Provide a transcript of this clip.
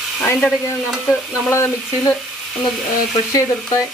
അതിന്റെ ഇടയ്ക്ക് നമ്മളത് മിക്സിയിൽ ഒന്ന് ക്രഷ് ചെയ്തെടുത്ത.